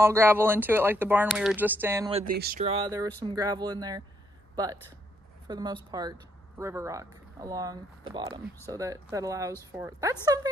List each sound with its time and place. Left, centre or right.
0.0 s speech: centre
2.0 s speech: right
2.3 s speech: right
2.6 s speech: centre